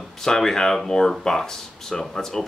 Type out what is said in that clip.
Side we have more box. So let's open.